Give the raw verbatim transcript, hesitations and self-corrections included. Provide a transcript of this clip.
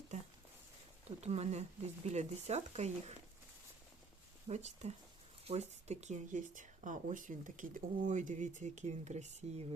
Тут у мене десь біля десятка їх. Бачите? Ось такі є. А, ось він такий. Ой, дивіться, який він красивий.